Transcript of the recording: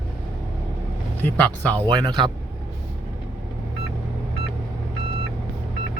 ที่ปักเสาไว้นะครับ